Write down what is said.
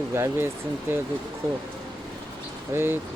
ভেবে চিনতে দুঃখ এই।